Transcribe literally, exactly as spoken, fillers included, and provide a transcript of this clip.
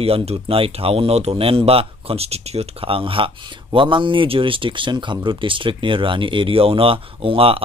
Ian Dudhnoi town no donenba constitute ka·angha. Wamangni jurisdiction Kamrup district ni Rani area ona ong·a.